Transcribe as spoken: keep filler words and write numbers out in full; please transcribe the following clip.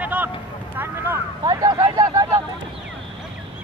Side जाओ, side जाओ, side जाओ।